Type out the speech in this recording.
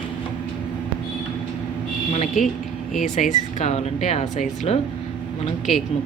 మనకి ఏ సైజ్ కావాలంటే ఆ సైజులో మనం కేక్.